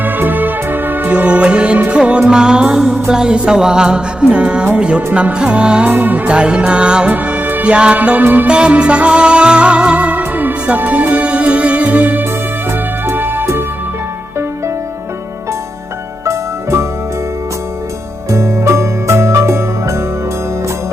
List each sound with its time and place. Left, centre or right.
0.0 s music: right
1.1 s music: right
5.9 s music: right
6.2 s music: right
7.1 s music: right
7.6 s music: right
8.0 s music: right
8.4 s music: right
13.1 s music: right
13.4 s music: right
16.2 s music: right
18.3 s music: right